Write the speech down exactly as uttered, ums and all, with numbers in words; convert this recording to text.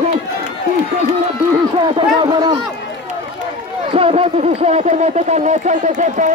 সর্বদিকে মধ্যকার ম্যাচ চলতেছে।